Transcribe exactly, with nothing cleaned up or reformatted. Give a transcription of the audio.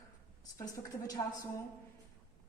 Z perspektywy czasu.